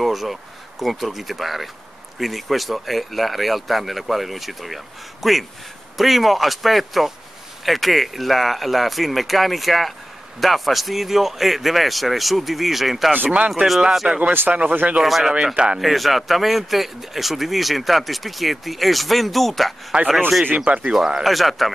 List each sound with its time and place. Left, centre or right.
0.0 s speech: centre
14.0 s speech: right
14.5 s speech: right
15.0 s speech: centre
15.3 s speech: right
15.8 s speech: centre
19.9 s speech: right
20.5 s speech: right
20.9 s speech: centre
21.2 s speech: centre